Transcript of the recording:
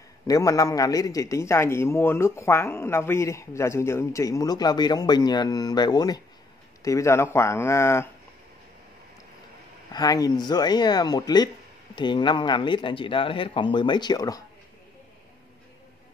Nếu mà 5.000 lít anh chị tính ra anh chị mua nước khoáng Navi đi, giờ sử dụng anh chị mua nước Navi đóng bình về uống đi, thì bây giờ nó khoảng 2.500 một lít, thì 5.000 lít là anh chị đã hết khoảng mười mấy triệu rồi.